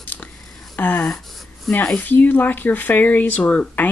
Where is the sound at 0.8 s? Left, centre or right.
Left.